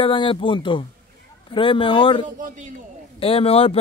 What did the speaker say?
Pierdan el punto. Pero es mejor.